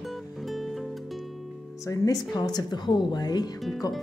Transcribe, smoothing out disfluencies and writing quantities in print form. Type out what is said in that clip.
So in this part of the hallway, we've got